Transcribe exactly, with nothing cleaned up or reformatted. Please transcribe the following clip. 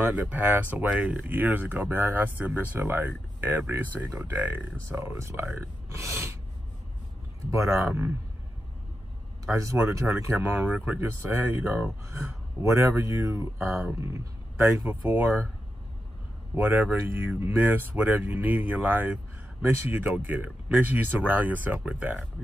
Aunt that passed away years ago, man, I, I still miss her like every single day. So it's like, but um, I just wanted to turn the camera on real quick, just say, hey, you know, whatever you um thankful for, whatever you miss, whatever you need in your life, make sure you go get it. Make sure you surround yourself with that.